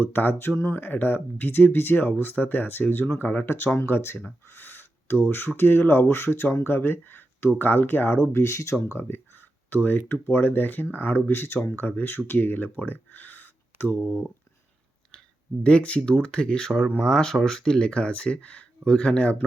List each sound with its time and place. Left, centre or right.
0.0 s speech: left
4.4 s a sound: left
5.2 s speech: left
15.6 s speech: centre